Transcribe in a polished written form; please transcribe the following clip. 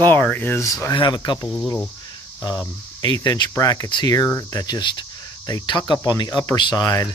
Car is, I have a couple of little 1/8 inch brackets here that just, they tuck up on the upper side.